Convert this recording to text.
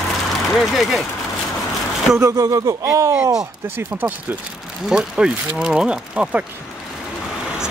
Okej. Go, go, go, go, go! Åh, det ser fantastiskt ut. Oj, oj, det var många. Ja, tack.